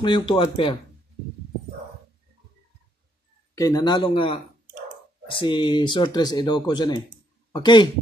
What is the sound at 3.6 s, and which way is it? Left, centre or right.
Speech, centre.